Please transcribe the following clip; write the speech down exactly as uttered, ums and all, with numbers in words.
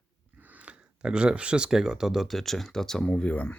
Także wszystkiego to dotyczy, to co mówiłem.